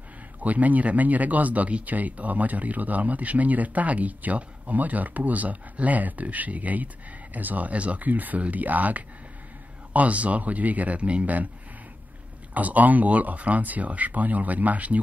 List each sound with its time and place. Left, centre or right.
0.4 s speech: right
12.5 s speech: right